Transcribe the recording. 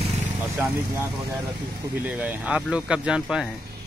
और चांदी की आंख वगैरह थी उसको भी ले गए हैं। आप लोग कब जान पाए हैं?